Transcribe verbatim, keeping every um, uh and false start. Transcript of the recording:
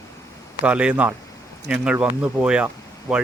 തലേനാൾ ഞങ്ങൾ വന്നുപോയ വഴി.